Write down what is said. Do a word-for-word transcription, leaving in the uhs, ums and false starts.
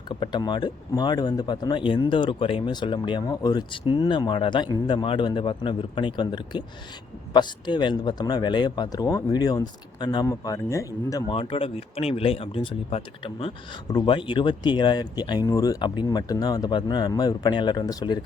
க்கப்பட்ட மாடு. மாடு வந்து பார்த்தோம்னா எந்த ஒரு குறையுமே சொல்ல முடியாமல் ஒரு சின்ன மாடாக தான் இந்த மாடு வந்து பார்த்தோம்னா விற்பனைக்கு வந்திருக்கு. ஃபஸ்ட்டே வந்து பார்த்தோம்னா விலையை பார்த்துருவோம். வீடியோ வந்து ஸ்கிப் பண்ணாமல் பாருங்கள். இந்த மாட்டோட விற்பனை விலை அப்படின்னு சொல்லி பார்த்துக்கிட்டோம்னா ரூபாய் இருபத்தி ஏழாயிரத்தி ஐநூறு அப்படின்னு மட்டும்தான் வந்து பார்த்தோம்னா நம்ம விற்பனையாளர் வந்து சொல்லியிருக்காங்க.